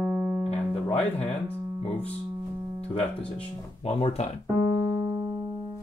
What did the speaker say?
And the right hand moves to that position. One more time.